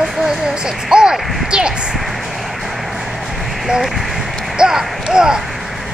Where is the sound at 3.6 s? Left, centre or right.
Centre.